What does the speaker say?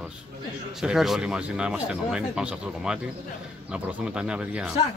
Πρέπει όλοι μαζί να είμαστε ενωμένοι πάνω σε αυτό το κομμάτι, να προωθούμε τα νέα παιδιά.